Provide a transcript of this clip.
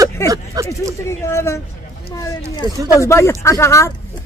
Estoy intrigada. Madre mía. Os vais a cagar.